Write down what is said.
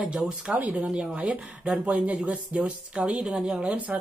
Jauh sekali dengan yang lain dan poinnya juga jauh sekali dengan yang lain.